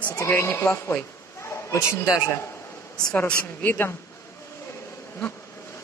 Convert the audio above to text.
Кстати говоря, неплохой. Очень даже. С хорошим видом. Ну,